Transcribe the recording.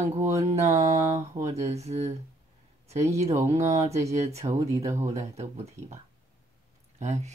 坤呐，或者是陈希同啊，这些仇敌的后代都不提吧。哎。